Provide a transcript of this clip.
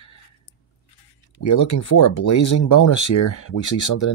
We are looking for a blazing bonus here. We see something.